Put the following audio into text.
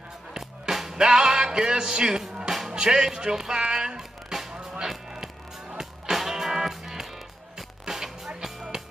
Now I guess you changed your mind.